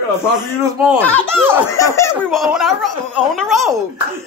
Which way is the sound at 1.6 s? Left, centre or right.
Centre.